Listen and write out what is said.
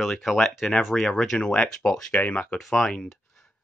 Collecting every original Xbox game I could find.